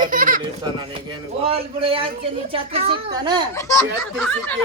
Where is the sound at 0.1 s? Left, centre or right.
Right.